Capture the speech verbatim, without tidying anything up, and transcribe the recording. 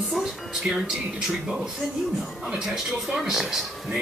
Foot? It's guaranteed to treat both. Then you know. I'm attached to a pharmacist.